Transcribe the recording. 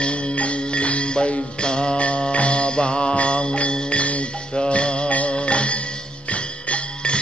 Vaishnavamsa.